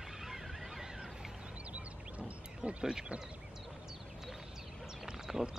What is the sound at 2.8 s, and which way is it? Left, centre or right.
Speech, right.